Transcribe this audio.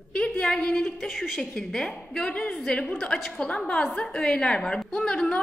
Bir diğer yenilik de şu şekilde. Gördüğünüz üzere burada açık olan bazı öğeler var. Bunları